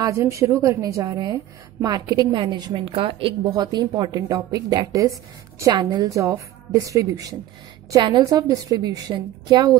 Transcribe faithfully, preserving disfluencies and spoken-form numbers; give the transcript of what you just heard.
आज हम शुरू करने जा रहे हैं मार्केटिंग मैनेजमेंट का एक बहुत ही important topic, that is channels of distribution. Channels of distribution क्या।